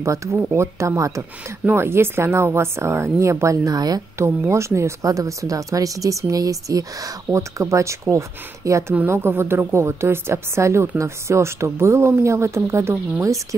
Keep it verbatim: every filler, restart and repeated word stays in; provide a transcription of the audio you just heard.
Ботву от томатов. Но если она у вас не больная, то можно ее складывать сюда. Смотрите, здесь у меня есть и от кабачков, и от многого другого. То есть абсолютно все, что было у меня в этом году, мы скидываем.